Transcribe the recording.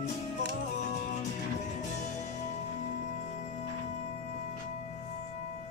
Volver.